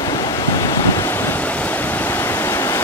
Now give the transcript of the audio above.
(no speech)